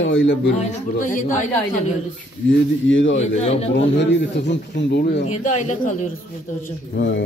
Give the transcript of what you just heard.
Aile bölmüş burası? Burada 7 aile kalıyoruz. 7 aile ya. Buranın her yeri tıklım tıklım dolu ya. 7 aile kalıyoruz burada hocam. He.